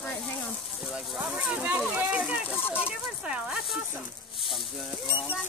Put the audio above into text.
All right, hang on. They're like running. She's got a completely different style. That's awesome. If I'm doing it wrong.